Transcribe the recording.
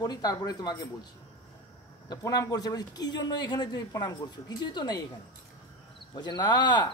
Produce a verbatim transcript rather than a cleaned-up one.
করি, তারপরে তোমাকে বলছি। তা প্রণাম করছে, বলছি কি জন্য এখানে তুমি প্রণাম করছো, কিছুই তো নেই এখানে। বলছে না।